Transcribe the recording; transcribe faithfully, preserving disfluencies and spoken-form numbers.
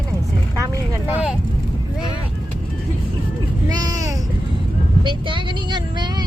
ไหนซื้อต้ามีเงินเปล่า แม่ แม่ ไม่จ้าก็นี่เงินแม่